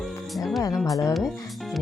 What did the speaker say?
দেখো একদম ভালোভাবে।